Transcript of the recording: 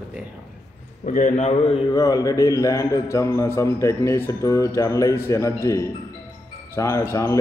They have. Okay, now you have already learned some techniques to channelize energy. Channelize.